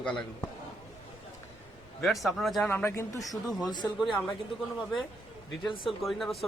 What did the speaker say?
কালারগুলো। ভিউয়ার্স, আপনারা জানেন আমরা কিন্তু শুধু হোলসেল করি, আমরা কিন্তু কোনোভাবে রিটেল সেল করি না।